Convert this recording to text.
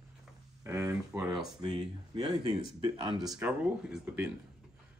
And what else? The only thing that's a bit undiscoverable is the bin.